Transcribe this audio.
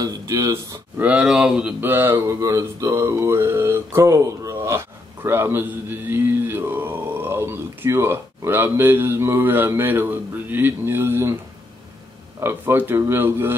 Just right off the bat, we're gonna start with Cobra. Crime is a disease, or I'm the cure. When I made this movie, I made it with Brigitte Nielsen. I fucked her real good.